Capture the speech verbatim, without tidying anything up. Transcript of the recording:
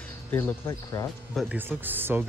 They look like crap, but these look so good.